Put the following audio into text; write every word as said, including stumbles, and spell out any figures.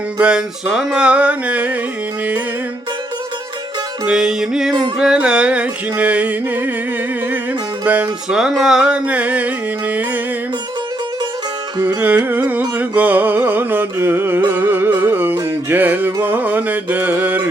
Ben sana neynim? Neynim felek neynim, ben sana neynim? Kırıldı kanadım, celvan eder.